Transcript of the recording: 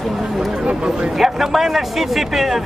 Як на мене, всі ці